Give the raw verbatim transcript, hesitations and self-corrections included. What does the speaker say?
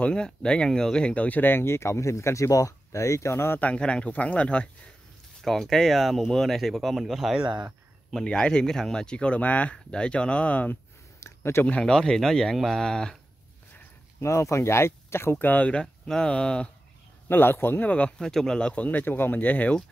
Khuẩn á, để ngăn ngừa cái hiện tượng sơ đen với cộng thêm canxi bo để cho nó tăng khả năng thụ phấn lên thôi. Còn cái mùa mưa này thì bà con mình có thể là mình gãi thêm cái thằng mà Trichoderma để cho nó, nói chung thằng đó thì nó dạng mà nó phân giải chất hữu cơ đó, nó nó lợi khuẩn đó bà con, nói chung là lợi khuẩn để cho bà con mình dễ hiểu.